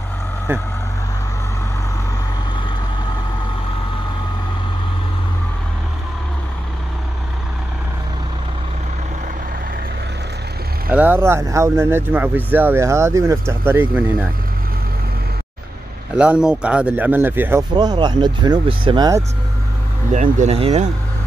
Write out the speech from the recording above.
الآن راح نحاول نجمعه في الزاوية هذه ونفتح طريق من هناك. الآن الموقع هذا اللي عملنا فيه حفرة راح ندفنه بالسماد اللي عندنا هنا.